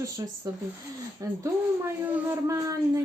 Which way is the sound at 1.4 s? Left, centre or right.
Right.